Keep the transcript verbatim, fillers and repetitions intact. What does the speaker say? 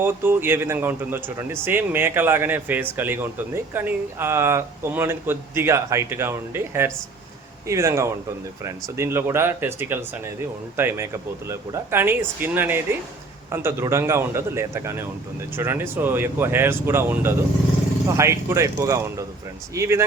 పోతు ఏ విధంగా ఉంటుందో చూడండి. సేమ్ మేకలాగానే ఫేస్ కలిగి ఉంటుంది, కానీ ఆ కొమ్ములు అనేది కొద్దిగా హైట్గా ఉండి హెయిర్స్ ఈ విధంగా ఉంటుంది ఫ్రెండ్స్. దీంట్లో కూడా టెస్టికల్స్ అనేది ఉంటాయి మేకపోతులో కూడా, కానీ స్కిన్ అనేది అంత దృఢంగా ఉండదు, లేతగానే ఉంటుంది చూడండి. సో ఎక్కువ హెయిర్స్ కూడా ఉండదు, సో హైట్ కూడా ఎక్కువగా ఉండదు ఫ్రెండ్స్. ఈ విధంగా.